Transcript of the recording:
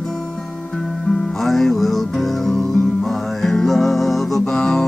I will build my love a bower.